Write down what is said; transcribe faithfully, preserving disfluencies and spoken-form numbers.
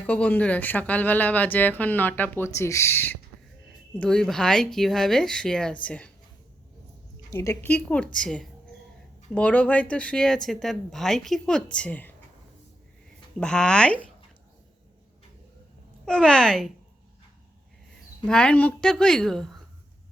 দেখো বন্ধুরা, সকালবেলা বাজে এখন নটা পঁচিশ। দুই ভাই কিভাবে শুয়ে আছে, এটা কি করছে? বড় ভাই তো শুয়ে আছে, তার ভাই কি করছে? ভাই, ও ভাই, ভাইয়ের মুখটা কই গো?